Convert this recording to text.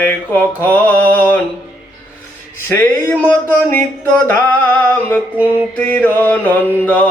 কখন, সেই মতো নিত্যধাম কুন্তির নন্দন।